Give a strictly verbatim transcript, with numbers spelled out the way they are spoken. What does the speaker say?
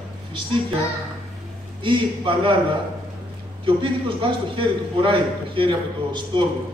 Φιστίκια ή μπανάνα και ο πίθηκος βάζει το χέρι του, χωράει το χέρι από το στόμιο.